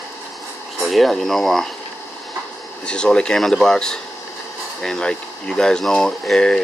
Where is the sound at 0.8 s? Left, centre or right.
Centre.